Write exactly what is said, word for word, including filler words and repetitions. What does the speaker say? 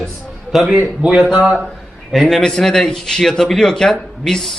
Tabi bu yatağı enlemesine de iki kişi yatabiliyorken biz